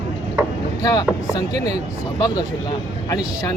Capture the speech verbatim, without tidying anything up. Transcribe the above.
मोठ्या संख्येने सहभाग दर्शवला आणि शांत.